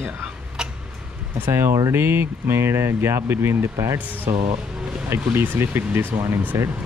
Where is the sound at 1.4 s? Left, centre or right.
Right.